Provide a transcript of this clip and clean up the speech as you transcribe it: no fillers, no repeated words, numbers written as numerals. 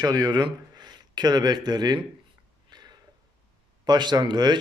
Alıyorum. Kelebeklerin başlangıç.